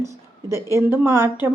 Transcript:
ഇത് എന്ത് മാറ്റം.